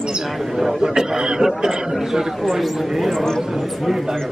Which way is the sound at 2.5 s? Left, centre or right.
Centre.